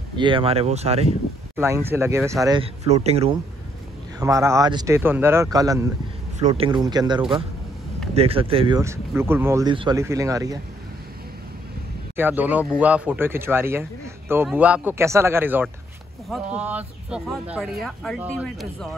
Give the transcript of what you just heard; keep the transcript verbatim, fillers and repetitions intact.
ये हमारे वो सारे लाइन से लगे हुए सारे फ्लोटिंग रूम। हमारा आज स्टे तो अंदर है और कल अंदर फ्लोटिंग रूम के अंदर होगा। देख सकते हैं व्यूअर्स, बिल्कुल मालदीव्स वाली फीलिंग आ रही है। क्या दोनों बुआ फोटो खिंचवा रही है। तो बुआ, आपको कैसा लगा रिजॉर्ट? बहुत बहुत बढ़िया, अल्टीमेट रिजॉर्ट।